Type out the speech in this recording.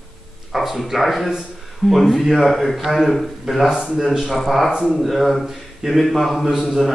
Absolut gleich ist und wir keine belastenden Strapazen hier mitmachen müssen, sondern